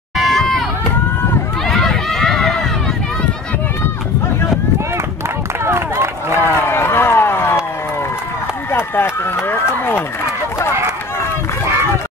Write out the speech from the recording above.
No. You got back on there. Come on.